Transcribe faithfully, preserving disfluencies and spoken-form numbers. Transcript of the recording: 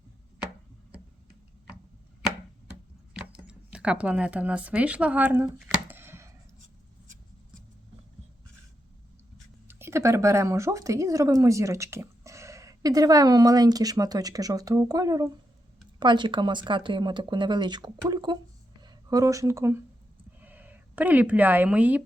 Така планета в нас вийшла гарна. І тепер беремо жовтий і зробимо зірочки. Відриваємо маленькі шматочки жовтого кольору, пальчиками скатуємо таку невеличку кульку, горошинку, приліпляємо її.